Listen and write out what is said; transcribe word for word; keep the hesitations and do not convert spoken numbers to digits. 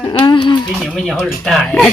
Cái nhiều mấy nhiều hậu lử tài.